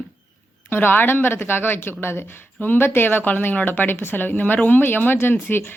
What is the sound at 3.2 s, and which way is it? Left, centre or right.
Speech, left.